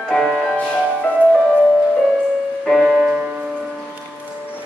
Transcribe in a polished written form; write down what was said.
(no speech)